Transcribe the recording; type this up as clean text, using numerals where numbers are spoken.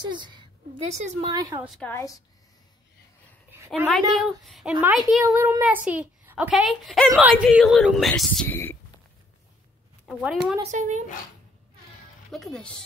This is my house, guys. It might be a little messy, okay? It might be a little messy. And what do you want to say, Liam? Look at this.